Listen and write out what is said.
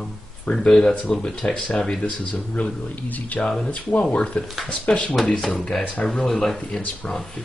For anybody that's a little bit tech savvy, this is a really, really easy job, and it's well worth it, especially with these little guys. I really like the Inspiron.